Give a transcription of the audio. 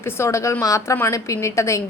എപ്പിസോഡുകൾ മാത്രമാണ് പിന്നിട്ടതെങ്കിൽ.